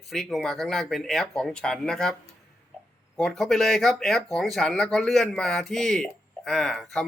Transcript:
Netflix ลงมาข้างล่างเป็นแอปของฉันนะครับ กดเข้าไปเลยครับแอปของฉันแล้วก็เลื่อนมาที่ คำ